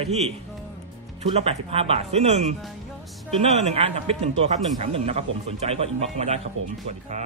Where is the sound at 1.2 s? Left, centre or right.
Centre.